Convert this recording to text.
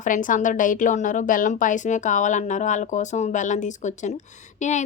Friends అందరూ డైట్లో ఉన్నారు, బెల్లం పాయసమే కావాలన్నారు. వాళ్ళ కోసం బెల్లం తీసుకొచ్చాను. నేను.